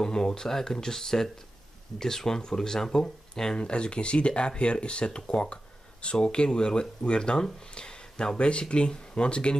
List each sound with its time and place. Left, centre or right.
0.0 s speech: centre
3.5 s speech: left